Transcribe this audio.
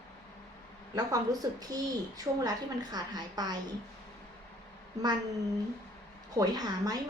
แล้วความรู้สึกที่ช่วงเวลาที่มันขาดหายไป มัน โหยหาไหม?